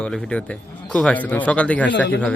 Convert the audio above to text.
বলে ভিডিওতে খুব হাসছো তুমি, সকাল থেকে হাসছো একইভাবে।